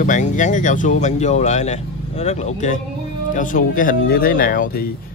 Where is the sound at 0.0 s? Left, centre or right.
Left.